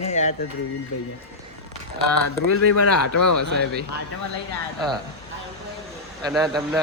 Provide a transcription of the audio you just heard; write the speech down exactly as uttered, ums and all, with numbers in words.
આ તો ધ્રુવીલભાઈ. હા, ધ્રુવીલભાઈ મારા હાથમાં વસાય ભાઈ. હાથમાં લઈને આયા. હા, અને તમને.